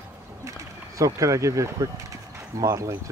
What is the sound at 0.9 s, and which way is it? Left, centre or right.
Speech, right.